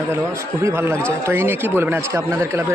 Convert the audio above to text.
গেল, খুবই ভালো লাগছে। তো এই নিয়ে কী বলবেন আজকে আপনাদের ক্লাবের?